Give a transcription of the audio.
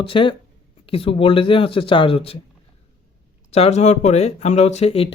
হচ্ছে কিছু ভোল্টেজে হচ্ছে চার্জ হচ্ছে। চার্জ হওয়ার পরে আমরা হচ্ছে এই।